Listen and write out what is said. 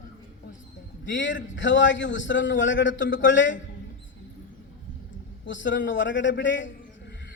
ದೀರ್ಘವಾಗಿ ಉಸಿರನ್ನು ಒಳಗಡೆ ತುಂಬಿಕೊಳ್ಳಿ, ಉಸಿರನ್ನು ಹೊರಗಡೆ ಬಿಡಿ.